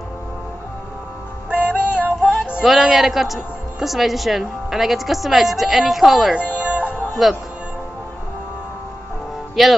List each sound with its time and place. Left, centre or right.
1.5 s music: right
2.6 s a woman's voice: centre
6.3 s music: right
7.2 s a woman's voice: centre
9.6 s a woman's voice: centre